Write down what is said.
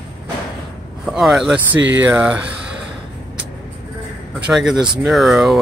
All right, let's see. I'm trying to get this neuro.